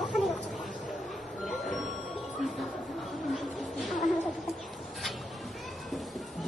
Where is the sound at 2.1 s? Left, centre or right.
Centre.